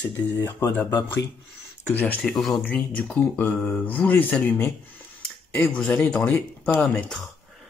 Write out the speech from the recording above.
C'est des AirPods à bas prix que j'ai acheté aujourd'hui. Du coup, vous les allumez et vous allez dans les paramètres.